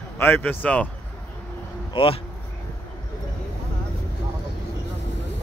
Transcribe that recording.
Aí, pessoal. Ó.